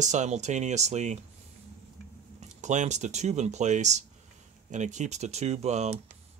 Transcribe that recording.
Simultaneously clamps the tube in place, and it keeps the tube